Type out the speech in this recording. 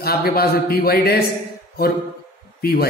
आपके पास में P Y dash और पी वाई।